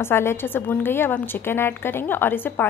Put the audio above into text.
मसाले अच्छे से भुन गई है। अब हम चिकन ऐड करेंगे और इसे 5